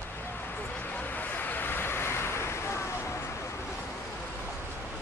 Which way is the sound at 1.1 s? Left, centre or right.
Left.